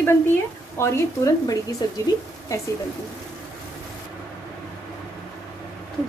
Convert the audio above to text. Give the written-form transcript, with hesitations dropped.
बनती है और ये तुरंत बड़ी की सब्जी भी ऐसे ही बनती है। तो।